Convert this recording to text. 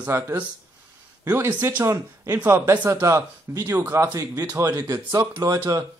Gesagt ist. Jo, ihr seht schon, in verbesserter Videografik wird heute gezockt, Leute.